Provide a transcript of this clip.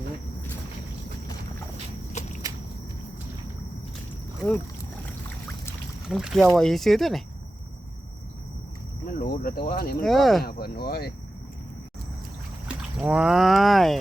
เออ มันเกี่ยวไว้ซื่อตัวนี่ มันหลุดแล้วตัวนี่ มันเกาะแนวเพิ่น โอ้ย ว้าย